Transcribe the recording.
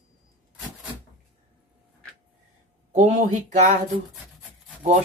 Como o Ricardo gosta.